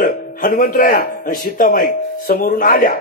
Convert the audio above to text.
हनुमंतराया आणि सीतामाई समोरून आल्या.